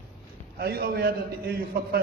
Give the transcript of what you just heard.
Are you aware that the AU fact